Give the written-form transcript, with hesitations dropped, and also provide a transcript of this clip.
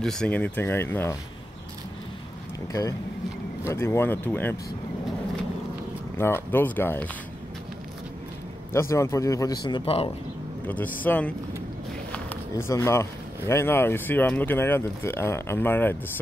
Producing anything right now. Okay, maybe 1 or 2 amps. Now those guys, that's the one producing the power, because the sun is on my right now. You see where I'm looking at it, on my right. The sun.